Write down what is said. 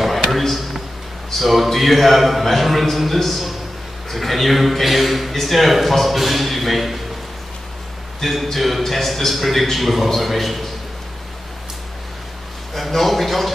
Binaries. So do you have measurements in this? So is there a possibility to test this prediction with observations? No, we don't.